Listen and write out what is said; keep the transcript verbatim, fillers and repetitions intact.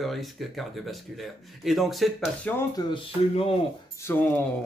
Risque cardiovasculaire. Et donc cette patiente, selon son